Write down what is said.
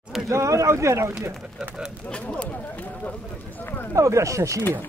لا نعاود ليها نعاود ليها. لا وقع الشاشيه.